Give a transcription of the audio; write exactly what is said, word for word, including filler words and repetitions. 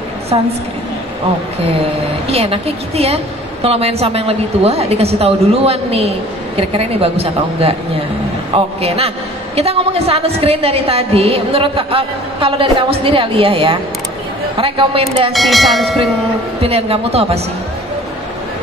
Sunscreen. Oke, iya enaknya gitu ya. Kalau main sama yang lebih tua dikasih tahu duluan nih, kira-kira ini bagus atau enggaknya. Oke, nah kita ngomongin sunscreen dari tadi. Menurut uh, kalau dari kamu sendiri Aliyah ya, rekomendasi sunscreen pilihan kamu tuh apa sih?